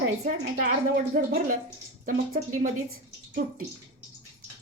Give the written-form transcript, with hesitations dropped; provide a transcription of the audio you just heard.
भरायचं, नाही तर अर्धवट जर भरलं तर मग चकलीमध्येच तुटती.